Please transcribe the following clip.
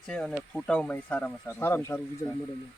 છે અને ફૂટાવમાં સારામાં સારું. સારામાં સારું રિઝલ્ટ મળેલું.